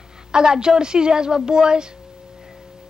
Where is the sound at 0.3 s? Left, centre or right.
Right.